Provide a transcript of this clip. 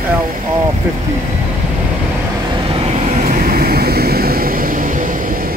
LR50.